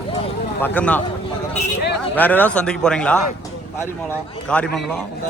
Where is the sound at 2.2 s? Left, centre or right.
Centre.